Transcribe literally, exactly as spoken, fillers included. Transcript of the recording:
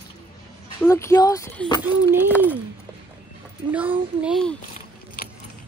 Look, y'all says no name. No name.